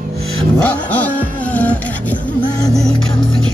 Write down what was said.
너만을 감싸.